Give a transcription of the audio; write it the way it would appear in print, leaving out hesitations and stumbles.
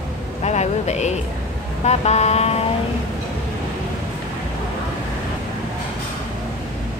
Bye bye quý vị. Bye bye.